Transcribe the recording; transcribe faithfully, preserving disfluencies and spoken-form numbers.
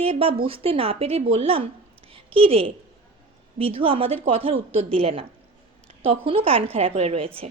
বা বুঝতে না পেরে বললাম, কি রে? বিধু আমাদের কথার উত্তর দিলে না, তখনও কান খাড়া করে রয়েছে।